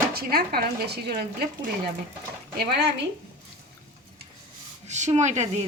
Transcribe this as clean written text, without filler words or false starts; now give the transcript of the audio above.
করছি না, কারণ বেশি জোরে দিলে পুড়ে যাবে। এবারে আমি সিমইটা দিয়ে।